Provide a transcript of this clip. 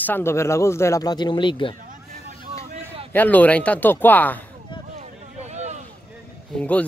Passando per la Gold e la Platinum League. E allora intanto qua un gol.